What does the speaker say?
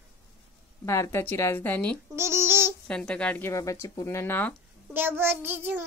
भारताची राजधानी? दिल्ली. संत गाडगेबाबाचे पूर्ण नाव? देवजी.